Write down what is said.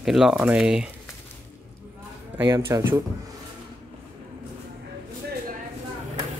Cái lọ này anh em chờ chút.